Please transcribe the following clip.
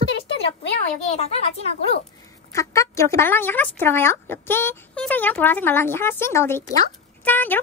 소개를 시켜드렸고요. 여기에다가 마지막으로 각각 이렇게 말랑이 하나씩 들어가요. 이렇게 흰색이랑 보라색 말랑이 하나씩 넣어드릴게요. 짠!